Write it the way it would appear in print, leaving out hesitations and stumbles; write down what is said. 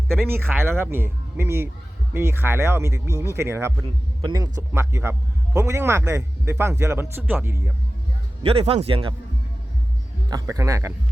แต่ไม่มีขายแล้วครับนี่ไม่มีขายแล้วมีแค่นี้นะครับเพิ่นยังมักอยู่ครับ ผมก็ยังมักเลยได้ฟังเสียงแล้วมันสุดยอดดีๆครับ เดี๋ยวได้ฟังเสียงครับ อ่ะไปข้างหน้ากัน